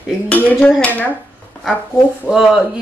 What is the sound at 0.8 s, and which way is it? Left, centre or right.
Cutlery, left.